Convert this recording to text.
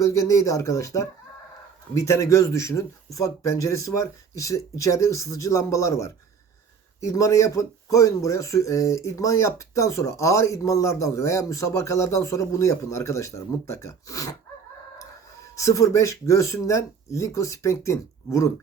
Bölge neydi arkadaşlar? Bir tane göz düşünün. Ufak penceresi var. İçeride ısıtıcı lambalar var. İdmanı yapın. Koyun buraya. İdman yaptıktan sonra ağır idmanlardan veya müsabakalardan sonra bunu yapın arkadaşlar mutlaka. 0,5 göğsünden linkospektin vurun.